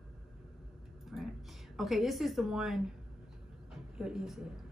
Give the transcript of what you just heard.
Right. Okay, this is the one. What is it?